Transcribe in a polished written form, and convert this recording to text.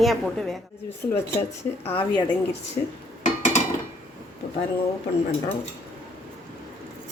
தனியாக போட்டு வேக 5 விசில் வச்சாச்சு. ஆவி அடங்கிருச்சு. இப்போ பாருங்கள், ஓப்பன் பண்ணுறோம்.